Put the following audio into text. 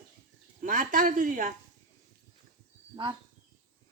মার তাড়াতাড়ি। মার।